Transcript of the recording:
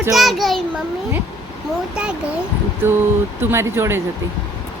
જો. ગઈ મમ્મી? હે? મોટા ગઈ. તું મારી જોડે જ હતી.